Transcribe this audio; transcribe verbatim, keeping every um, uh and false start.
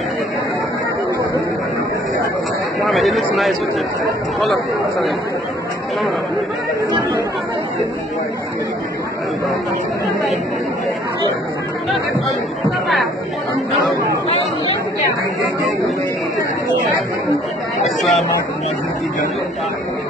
Mohamed, it looks nice with you. Hold on. Sorry. No, no. Asalaamaaleykum.